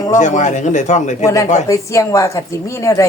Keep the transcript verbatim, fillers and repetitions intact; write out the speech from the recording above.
เสี่ยงว่าได้เงินได้ทองได้เพชร วันนั้น ได้พลอย ก็ไปเสี่ยงว่าคันสิมีแนวใด